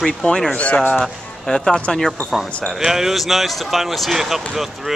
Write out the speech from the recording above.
Three-pointers. Thoughts on your performance Saturday? Yeah, it was nice to finally see a couple go through.